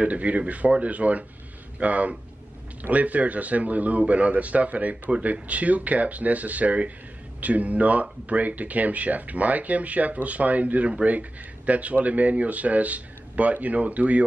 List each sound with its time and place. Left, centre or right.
0.0 s speech: right